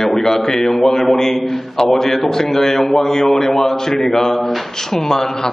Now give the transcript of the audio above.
우리가 그의 영광을 보니 아버지의 독생자의 영광이요 은혜와 진리가 충만하더라.